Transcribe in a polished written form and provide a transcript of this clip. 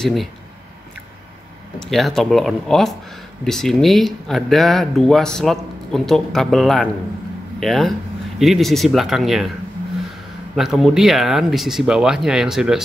Sini. Ya, tombol on off. Di sini ada dua slot untuk kabelan ya. Ini di sisi belakangnya. Nah, kemudian di sisi bawahnya yang sudah